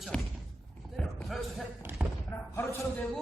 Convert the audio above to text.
그렇죠. 때려. 그렇죠. 셋. 하나. 바로 쳐도 되고.